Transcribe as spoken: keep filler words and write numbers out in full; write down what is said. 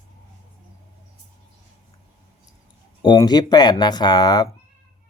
องค์ที่แปดนะครับ